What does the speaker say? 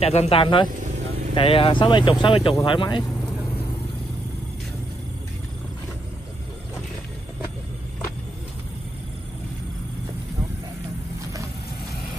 Chạy tan tan thôi. Chạy 60-70, 60-70 thoải mái.